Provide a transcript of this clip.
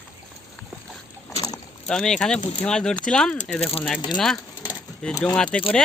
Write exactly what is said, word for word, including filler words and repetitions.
তো আমি এখানে পুঁটি মাছ ধরছিলাম, এ দেখুন একজনা এই ডোঙাতে করে।